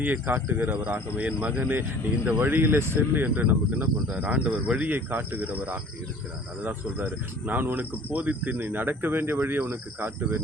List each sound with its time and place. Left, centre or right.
0.0 s speech: right
4.9 s speech: right